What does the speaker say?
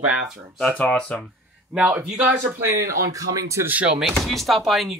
Bathrooms. That's awesome. Now, if you guys are planning on coming to the show, make sure you stop by and you